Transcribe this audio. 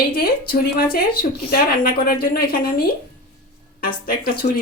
এই যে ছুরি মাছের শুটকিটা রান্না করার জন্য এখানে আমি আস্ত একটা ছুরি।